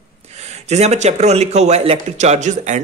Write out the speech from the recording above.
जैसे यहाँ पर चैप्टर 1 लिखा हुआ है electric charges and